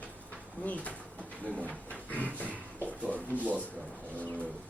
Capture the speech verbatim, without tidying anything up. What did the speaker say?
Ні. Немає. Так, будь ласка, е,